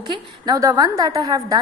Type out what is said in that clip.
Okay, now the one that I have done